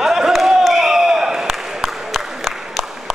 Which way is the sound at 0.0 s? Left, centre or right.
Centre.